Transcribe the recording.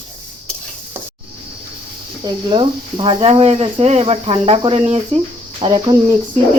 এগুলো ভাজা হয়ে গেছে, এবার ঠান্ডা করে নিয়েছি। আর এখন মিক্সিতে।